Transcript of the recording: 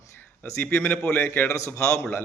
CPM-നെ പോലെ കേഡർ സ്വഭാവമുള്ള.